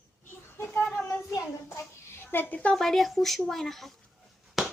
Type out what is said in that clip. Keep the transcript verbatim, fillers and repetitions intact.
ไม่กล้าทำมันเสี่ยงเกินไปเดี๋ยวติ๊กต้องไปเรียกผู้ช่วยนะคะ